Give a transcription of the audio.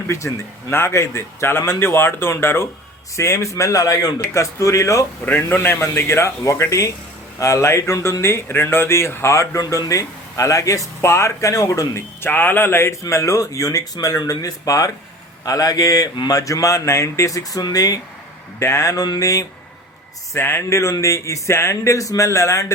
అనిపించింది నాకైతే. చాలా మంది వాడుతూ ఉంటారు, సేమ్ స్మెల్ అలాగే ఉంటుంది. కస్తూరిలో రెండు ఉన్నాయి మన దగ్గర. ఒకటి లైట్ ఉంటుంది, రెండోది హార్డ్ ఉంటుంది. అలాగే స్పార్క్ అని ఒకటి ఉంది, చాలా light smell, unique smell ఉంటుంది స్పార్క్. అలాగే మజ్మా 96 ఉంది, డాన్ ఉంది, శాండిల్ ఉంది. ఈ శాండిల్ స్మెల్ ఎలాంటి